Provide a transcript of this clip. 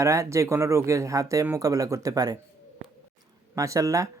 যে কোনো রোগের হাতে মোকাবেলা করতে পারে। মাশাল্লাহ।